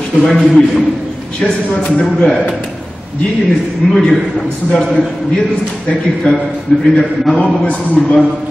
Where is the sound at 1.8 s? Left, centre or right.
Centre.